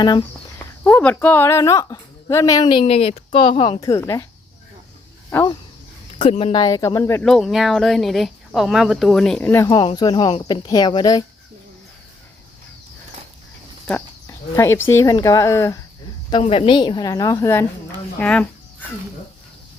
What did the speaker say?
นำโอ้บัดก่อแล้วเนาะเพื่อนแมงนิงนี่ก่อห้องถึกได้ เอ้า ขึ้นบันไดก็มันเป็นโล่งยาวเลยนี่เด้ออกมาประตูนี่ในห้องส่วนห้องก็เป็นแถวไปเลย ก็ทาง FC เพิ่นก็ว่าเออ ต้องแบบนี้เพิ่นน่ะเนาะเฮือนงาม